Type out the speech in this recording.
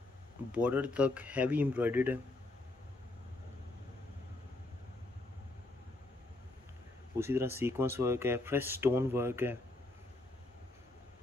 Border तक heavy embroidered है। उसी तरह सीक्वेंस वर्क है, fresh stone work है।